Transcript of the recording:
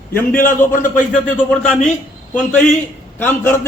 MDला जोपर्यंत पैसे देत नाही तोपर्यंत आम्ही कोणतंही काम करत नाही.